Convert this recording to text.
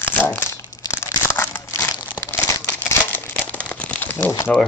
Nice. No, no.